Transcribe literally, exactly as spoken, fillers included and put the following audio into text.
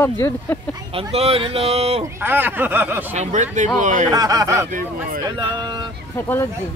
Jud. Anton, hello! Ang birthday boy. Birthday boy. Hello. Psychology.